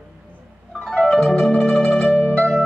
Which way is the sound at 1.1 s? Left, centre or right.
Centre.